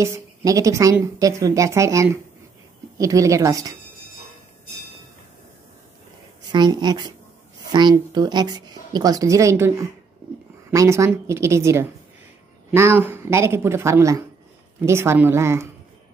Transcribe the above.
This negative sign takes to that side and it will get lost. Sin x sin 2x equals to 0 into minus 1, it is 0. Now directly put the formula, this formula.